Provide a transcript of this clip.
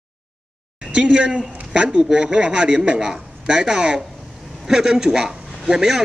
今天反赌博合法化联盟啊，来到特侦组啊，我们要。